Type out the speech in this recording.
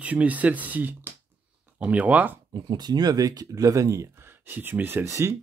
Tu mets celle-ci en miroir, on continue avec de la vanille. Si tu mets celle-ci,